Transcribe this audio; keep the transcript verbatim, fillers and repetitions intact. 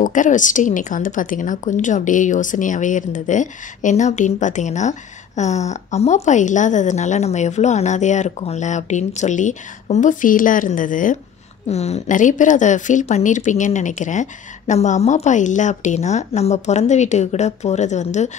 உட்கார வச்சுட்டு இன்றைக்கி வந்து பார்த்திங்கன்னா கொஞ்சம் அப்படியே யோசனையாகவே இருந்தது. என்ன அப்படின்னு பார்த்தீங்கன்னா, அம்மா அப்பா இல்லாததுனால நம்ம எவ்வளோ அனாதையாக இருக்கோம்ல அப்படின்னு சொல்லி ரொம்ப ஃபீலாக இருந்தது. நிறைய பேர் அதை ஃபீல் பண்ணியிருப்பீங்கன்னு நினைக்கிறேன். நம்ம அம்மா அப்பா இல்லை அப்படின்னா நம்ம பிறந்த வீட்டுக்கு கூட போகிறது வந்து.